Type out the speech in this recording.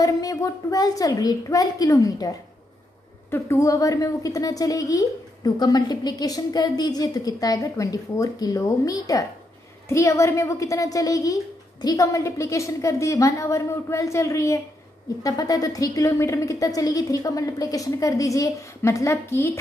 में वो 12 चल रही है, 12 किलोमीटर, तो 2 आवर में वो कितना चलेगी, 2 का मल्टीप्लिकेशन कर दीजिए तो कितना आएगा, 24 किलोमीटर। 3 our में वो कितना चलेगी, 3 का मल्टीप्लिकेशन कर दीजिए, 1 आवर में वो 12 चल रही है, इतना पता है, तो 3 किलोमीटर में कितना चलेगी, 3 का मल्टीप्लिकेशन कर दीजिए, मतलब कि।